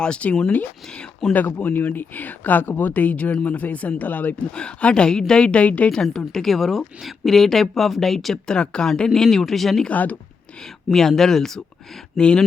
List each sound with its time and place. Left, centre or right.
0.0 s a woman's voice: left
1.3 s speech: left
4.5 s a woman's voice: centre
5.9 s a woman's voice: centre
8.4 s speech: centre
9.9 s speech: left
10.8 s speech: centre